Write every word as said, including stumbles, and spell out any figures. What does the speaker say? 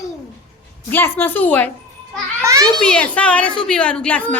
ગ્લાસમાં શું હોય? શું પીએ સવારે? શું પીવાનું ગ્લાસમાં?